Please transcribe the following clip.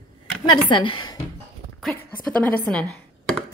Medicine. Quick, let's put the medicine in.